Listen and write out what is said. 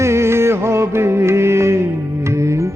হবে।